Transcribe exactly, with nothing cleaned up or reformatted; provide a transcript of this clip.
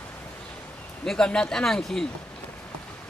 Bekam na tanangkil.